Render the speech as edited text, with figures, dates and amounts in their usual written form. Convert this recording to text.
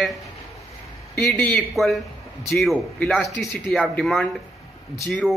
ED equal 0, elasticity of demand 0।